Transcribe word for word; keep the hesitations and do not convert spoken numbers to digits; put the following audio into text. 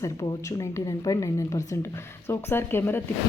సరిపోవచ్చు ninety nine point nine nine percent. So ఒకసారి camera తిప్పి.